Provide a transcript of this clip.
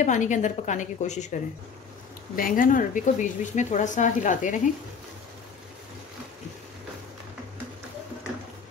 पानी के अंदर पकाने की कोशिश करें। बैंगन और अरबी को बीच बीच में थोड़ा सा हिलाते रहें।